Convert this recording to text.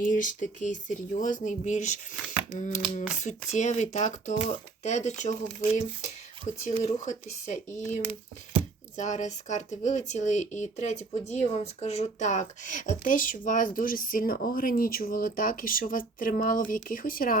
Більш такий серйозний, більш суттєвий, так, то те, до чого ви хотіли рухатися, і зараз карти вилетіли, і третю подію вам скажу так: те, що вас дуже сильно ограничувало, так, і що вас тримало в якихось рамках.